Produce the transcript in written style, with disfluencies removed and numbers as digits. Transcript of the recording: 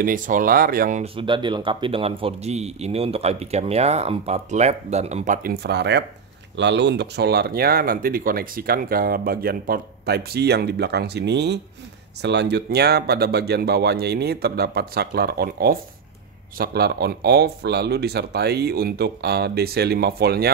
Ini solar yang sudah dilengkapi dengan 4G. Ini untuk IP cam-nya 4 LED dan 4 infrared. Lalu untuk solarnya nanti dikoneksikan ke bagian port Type-C yang di belakang sini. Selanjutnya pada bagian bawahnya ini terdapat saklar on off. Saklar on off lalu disertai untuk DC 5 voltnya.